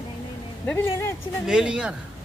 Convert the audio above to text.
Baby ले ले, अच्छी लग रही है। ले ली यार।